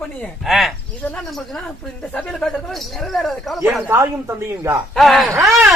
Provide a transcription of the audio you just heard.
இதெல்லாம் நம்மளுக்கு இந்த சபையில பேசுறதுல நிறைவேறாது. என் தாயும் தந்தையும் யார்?